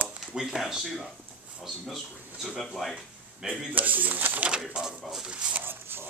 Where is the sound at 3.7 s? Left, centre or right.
Right.